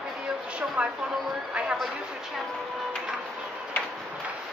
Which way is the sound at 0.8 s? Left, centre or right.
Right.